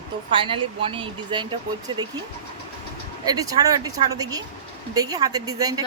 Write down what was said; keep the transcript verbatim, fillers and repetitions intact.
তো ফাইনালি বনি এই ডিজাইনটা করছে, দেখি একটু ছাড়ো, একটু ছাড়ো, দেখি দেখি হাতের ডিজাইনটা।